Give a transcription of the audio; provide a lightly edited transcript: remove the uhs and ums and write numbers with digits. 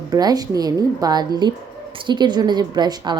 Brush নিয়ে নিই, বা লিপস্টিকের জন্য যে ব্রাশ আলাদা।